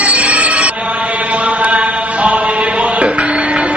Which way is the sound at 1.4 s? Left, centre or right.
Right.